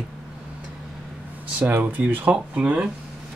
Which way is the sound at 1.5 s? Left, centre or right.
Right.